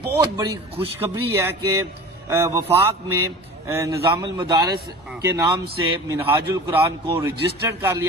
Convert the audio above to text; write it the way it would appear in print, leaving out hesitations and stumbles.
बहुत बड़ी खुशखबरी है कि वफाक में निज़ामुल मदारिस के नाम से मिनहाजुल कुरान को रजिस्टर्ड कर लिया।